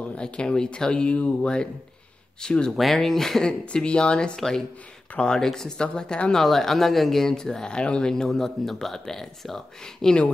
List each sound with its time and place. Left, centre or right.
0.1 s speech: centre
2.7 s speech: centre
3.7 s speech: centre
6.4 s speech: centre